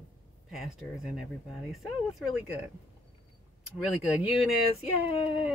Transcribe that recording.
Pastors and everybody. So it was really good. Really good. Eunice, yay!